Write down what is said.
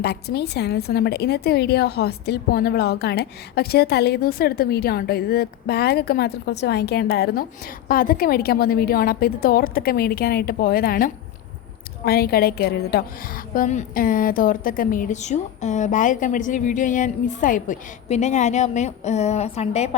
Back to my channel. So നമ്മുടെ ഇന്നത്തെ video ഹോസ്റ്റലിൽ പോകുന്ന വ്ളോഗാണ്. പക്ഷേ അത് തലേ ദിവസം എടുത്ത വീഡിയോ ആണ് കേട്ടോ. ഇത് ബാഗൊക്കെ മാത്രം കുറച്ച് വാങ്ങിക്കാനുണ്ടായിരുന്നു. അപ്പോൾ അതൊക്കെ മേടിക്കാൻ പോകുന്ന വീഡിയോ ആണ്. അപ്പോൾ ഇത് തോർത്തൊക്കെ മേടിക്കാനായിട്ട് പോയതാണ്. അങ്ങനെ ഈ കടയിൽ കയറിയത് കേട്ടോ. അപ്പം തോർത്തൊക്കെ മേടിച്ചു, ബാഗൊക്കെ മേടിച്ചിട്ട് വീഡിയോ ഞാൻ മിസ്സായിപ്പോയി. പിന്നെ ഞാനും അമ്മയും സൺഡേ.